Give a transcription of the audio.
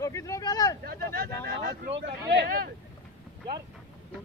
रोकी स्लो कर। स्लो कर यार।